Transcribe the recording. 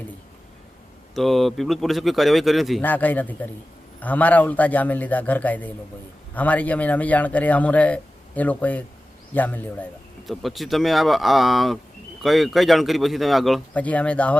તો પીપલોદ પોલીસે કોઈ કાર્યવાહી કરી નથી? ના, કંઈ નથી કરી. અમારા ઉલટા જામીન લીધા ઘર કાયદે એ લોકોએ. અમારી જમીન અમે જાણ કરી, અમારે એ લોકોએ જામીન લેવડાવ્યા. તો પછી તમે આ કઈ કઈ જાણ કરી પછી તમે આગળ? પછી અમે દાહોદ.